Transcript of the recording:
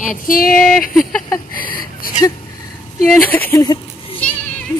And here, you're not gonna.